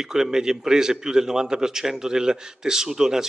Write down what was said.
Piccole e medie imprese, più del 90% del tessuto nazionale.